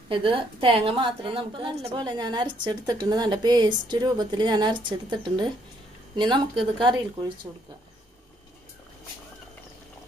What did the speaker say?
ഇത് തേങ്ങ മാത്രം നമുക്ക് നല്ലപോലെ ഞാൻ അരച്ചെടുത്തിട്ടുണ്ട്. നല്ല പേസ്റ്റ് രൂപത്തിൽ ഞാൻ അരച്ചെടുത്തിട്ടുണ്ട്. ഇനി നമുക്കിത് കറിയിൽ ഒഴിച്ചു കൊടുക്കാം.